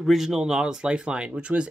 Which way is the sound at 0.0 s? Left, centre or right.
Centre.